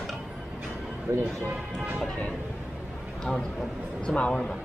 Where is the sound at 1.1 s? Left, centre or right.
Right.